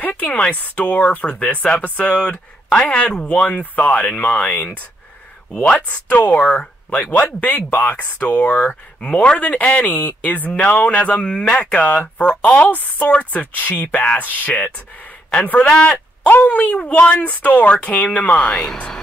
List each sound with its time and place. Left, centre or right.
0.0 s speech: left; by 3.6 s centre
3.7 s speech: left
6.9 s speech: left
9.8 s speech: left
18.4 s speech: centre